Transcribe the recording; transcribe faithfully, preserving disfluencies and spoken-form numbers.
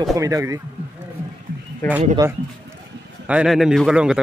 Kom idak ji. Sekarang itu ka. Ai nai nai mibu kalong.